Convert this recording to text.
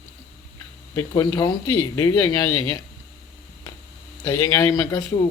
เป็นคนท้องที่หรือยังไงอย่างเงี้ย แต่ยังไงมันก็สู้